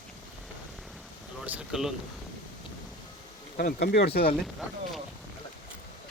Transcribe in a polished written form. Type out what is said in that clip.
ನೋಡಿ sir, ಕಲ್ಲೊಂದು. Sir, ಒಂದು ಕಂಬಿ ಹೊಡ್ಸೋದು ಅಲ್ಲಿ.